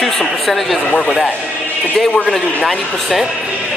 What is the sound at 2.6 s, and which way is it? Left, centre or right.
Speech, centre.